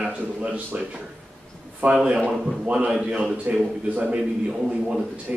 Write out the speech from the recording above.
To the legislature. Finally, I want to put one idea on the table because I may be the only one at the table.